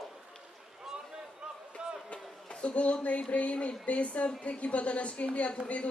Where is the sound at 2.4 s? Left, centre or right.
Left.